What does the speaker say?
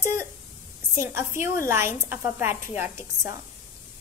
To sing a few lines of a patriotic song.